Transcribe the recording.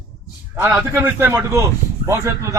కానీ అతిక్రమిస్తే మటుకు భవిష్యత్తులో.